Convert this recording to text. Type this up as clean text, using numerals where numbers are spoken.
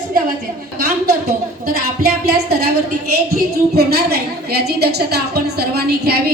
सुद्धा वाचेल. काम करतो तर आपल्या आपल्या स्तरावरती एकही चूक होणार नाही याची दक्षता आपण सर्वांनी घ्यावी.